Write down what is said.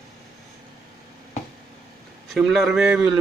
Similar way we will